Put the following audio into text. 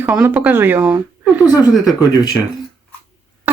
Ну покажи його. Ну, то завжди тако, дівчат.